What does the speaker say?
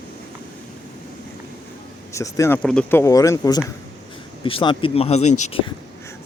Частина продуктового ринку вже пішла під магазинчики.